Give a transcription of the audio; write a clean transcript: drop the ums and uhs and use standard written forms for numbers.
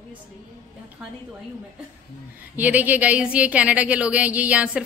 यहाँ खाने तो आई हूँ मैं। ये देखिए गाइस, ये कनाडा के लोग हैं, ये यहाँ सिर्फ।